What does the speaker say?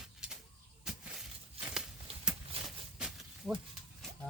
โอ้ย